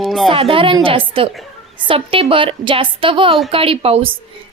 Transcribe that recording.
साधारण जास्त. सप्टेंबर जास्त व अवकाळी पाऊस.